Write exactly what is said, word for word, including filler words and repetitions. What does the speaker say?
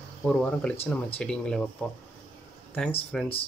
ஒரு வாரம் கழித்து நம்ம செடிங்களை வைப்போம். Thanks friends.